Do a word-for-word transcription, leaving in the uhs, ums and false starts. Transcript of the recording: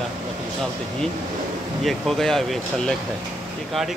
निकालते ही ये हो गया, वे सलेक्ट है। ये गाड़ी।